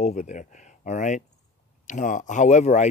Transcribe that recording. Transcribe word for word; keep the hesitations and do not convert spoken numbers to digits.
Over there. All right. Uh, however, I